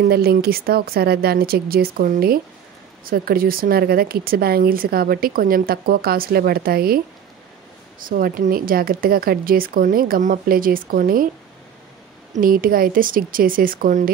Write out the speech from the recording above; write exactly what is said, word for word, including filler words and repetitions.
కింద లింక్ ఇస్తా, ఒకసారి దాన్ని చెక్ చేసుకోండి. సో ఇక్కడ చూస్తున్నారు కదా, కిడ్స్ బ్యాంగిల్స్ కాబట్టి కొంచెం తక్కువ కాస్ట్లే పడతాయి. సో వాటిని జాగ్రత్తగా కట్ చేసుకొని గమ్ అప్లై చేసుకొని నీట్గా అయితే స్టిక్ చేసేసుకోండి.